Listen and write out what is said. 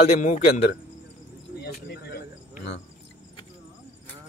दे मुंह के अंदर। हाँ।